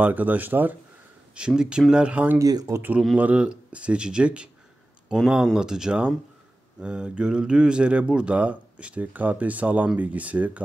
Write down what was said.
Arkadaşlar, şimdi kimler hangi oturumları seçecek onu anlatacağım. Görüldüğü üzere burada işte KPSS alan bilgisi,